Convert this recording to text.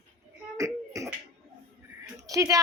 Sit.